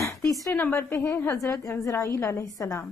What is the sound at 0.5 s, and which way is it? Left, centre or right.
A woman's voice, left.